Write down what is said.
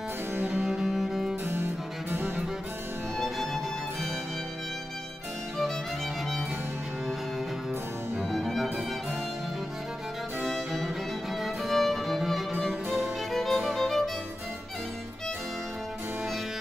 (no speech)